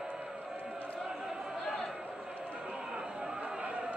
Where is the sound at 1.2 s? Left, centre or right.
Centre.